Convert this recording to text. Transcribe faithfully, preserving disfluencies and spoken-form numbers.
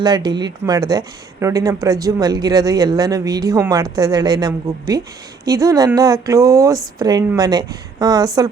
Delete ಮಾಡಿದೆ. ನೋಡಿ, ನಮ್ಮ ಪ್ರಜ್ಜು ಮಲಗಿರೋದು ಎಲ್ಲನೂ ವೀಡಿಯೋ ಮಾಡ್ತಾ ಇದ್ದಾಳೆ ನಮ್ಮ ಗುಬ್ಬಿ. ಇದು ನನ್ನ ಕ್ಲೋಸ್ ಫ್ರೆಂಡ್ ಮನೆ. ಸ್ವಲ್ಪ.